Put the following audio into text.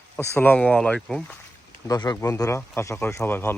আসসালামু আলাইকুম দর্শক বন্ধুরা, আশা করি সবাই ভালো।